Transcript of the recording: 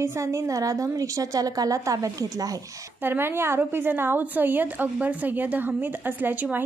पोलिसांनी नराधम रिक्षाचालकाला ताब्यात घेतलं आहे. दरम्यान या आरोपीचं नाव सय्यद अकबर सय्यद हमीद असल्याची माहिती.